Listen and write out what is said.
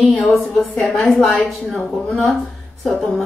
Ou se você é mais light, não como nós, só toma.